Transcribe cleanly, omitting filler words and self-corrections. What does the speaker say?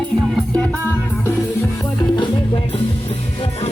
น้องมันแก่บ้างบางทีคนกล้วยมันก็เลยแกว่ง เกิด